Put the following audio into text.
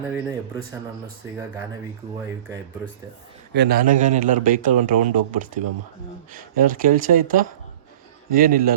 ಗಾನವಿನ ಎಬ್ರಿಸೋಣ ಅನ್ನಿಸ್ತು. ಈಗ ಗಾನವಿಗೂ ಈಗ ಎಬ್ರಿಸ್ದೆ. ಈಗ ನಾನು ಗಾನ ಎಲ್ಲರೂ ಬೈಕಲ್ಲಿ ಒಂದು ರೌಂಡ್ ಹೋಗಿ ಬರ್ತೀವಮ್ಮ. ಏನಾದ್ರು ಕೆಲಸ ಆಯ್ತಾ? ಏನಿಲ್ಲ.